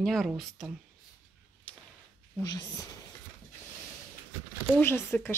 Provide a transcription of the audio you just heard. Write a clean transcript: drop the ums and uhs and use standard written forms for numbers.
Меня ростом. Ужас. Ужас и кошмар.